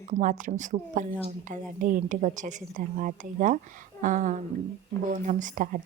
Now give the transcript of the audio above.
మాత్రం సూపర్గా ఉంటుందండి. ఇంటికి వచ్చేసిన తర్వాత ఇక బోనం స్టార్ట్.